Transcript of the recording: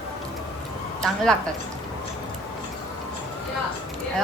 चांगले लागतात.